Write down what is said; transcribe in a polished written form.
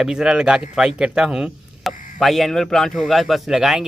अभी ज़रा लगा के ट्राई करता हूँ। By annual plant होगा, बस लगाएंगे।